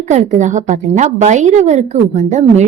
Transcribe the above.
அடுத்ததாக பாத்தீங்கன்னா பைரவருக்கு உகந்த